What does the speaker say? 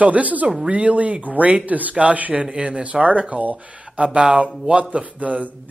So this is a really great discussion in this article about what the